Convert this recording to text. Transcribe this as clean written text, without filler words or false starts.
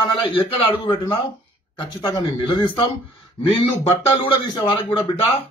ఎక్కడ అడుగు పెట్టినా ఖచ్చితంగా నేను నిలదీస్తాం. నిన్ను బట్టలు కూడా తీసే వరకు కూడా బిడ్డ.